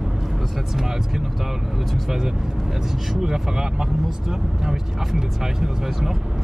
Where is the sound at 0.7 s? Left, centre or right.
Centre.